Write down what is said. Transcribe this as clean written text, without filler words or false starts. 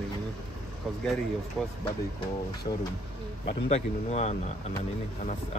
Nini, cause gari of course bado iko showroom, but mtu akinunua ana nini ana.